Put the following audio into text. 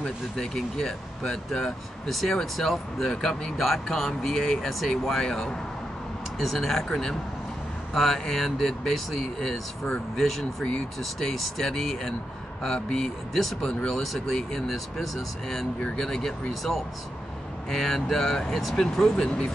That they can get. But Vasayo itself, the company.com, Vasayo, is an acronym, and it basically is for vision for you to stay steady and be disciplined realistically in this business, and you're going to get results. And it's been proven before.